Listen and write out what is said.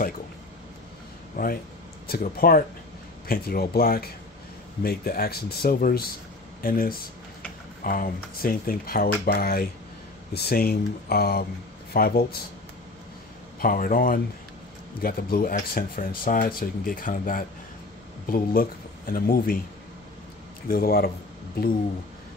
Cycle, right? Took it apart, painted it all black, make the accent silvers in this. Same thing, powered by the same 5 volts. Powered on. You got the blue accent for inside, so you can get kind of that blue look in the movie. There's a lot of blue.